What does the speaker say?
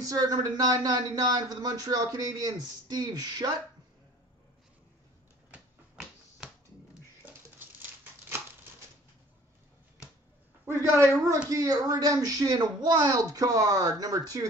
Insert number to 999 for the Montreal Canadiens, Steve Shutt. We've got a rookie redemption wild card, number 2.